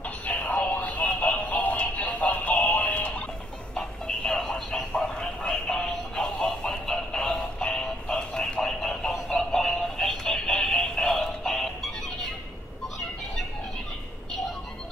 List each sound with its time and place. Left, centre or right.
0.0 s synthetic singing: left
3.7 s a sound: centre
9.3 s synthetic singing: centre